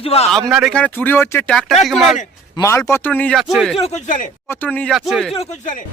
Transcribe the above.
আপনার এখানে চুরি হচ্ছে, ট্রাক্টর থেকে মালপত্র নিয়ে যাচ্ছে, পত্র নিয়ে যাচ্ছে।